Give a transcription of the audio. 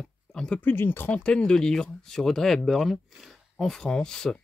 Un peu plus d'une trentaine de livres sur Audrey Hepburn en France.